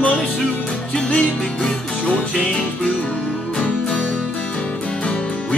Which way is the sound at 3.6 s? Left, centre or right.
Left.